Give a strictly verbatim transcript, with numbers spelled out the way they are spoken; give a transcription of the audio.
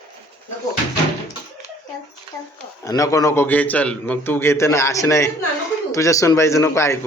नको. नको नको, घे चल. मग तू घेते ना, असं नाही. ना, नको घेऊ. तुझ्या सुनबाईचं नको ऐकू.